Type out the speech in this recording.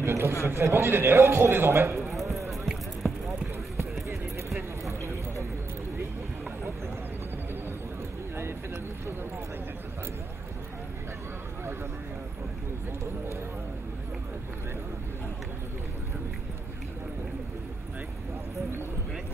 De Top Secret, Bandit Daniel, au trot désormais.